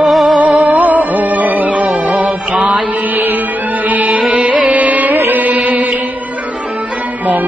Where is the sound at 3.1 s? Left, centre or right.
Right.